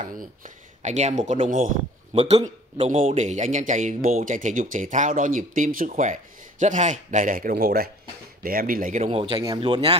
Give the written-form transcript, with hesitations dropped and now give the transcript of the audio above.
Anh em một con đồng hồ mới cứng, đồng hồ để anh em chạy bộ, chạy thể dục thể thao, đo nhịp tim, sức khỏe, rất hay. Đây đây cái đồng hồ đây, để em đi lấy cái đồng hồ cho anh em luôn nhá.